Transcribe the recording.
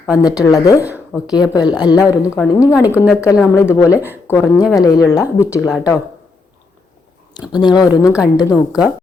വന്നിട്ടുള്ളത്. ഓക്കെ, അപ്പോൾ എല്ലാവരും ഒന്ന് ഇനി കാണിക്കുന്നതൊക്കെ നമ്മൾ ഇതുപോലെ കുറഞ്ഞ വിലയിലുള്ള ബിറ്റുകളാട്ടോ. അപ്പോൾ നിങ്ങൾ ഓരോന്നും കണ്ട് നോക്കുക.